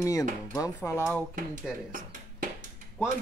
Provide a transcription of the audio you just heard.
Vamos falar o que interessa. Quando